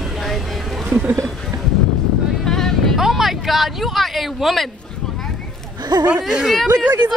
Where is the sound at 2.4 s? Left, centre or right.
Centre.